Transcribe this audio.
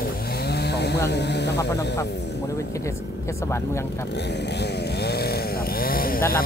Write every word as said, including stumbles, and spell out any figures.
ของเมืองนครพนมครับบริเวณเขตเทศบาลเมืองครับ ครับด้านหลัง